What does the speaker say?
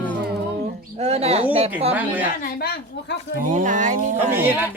เออน่ะแบบป้อม เก่งมากเลยอะ ไหนบ้างว่าเขาเคย มีหลายมี เขามีนั่น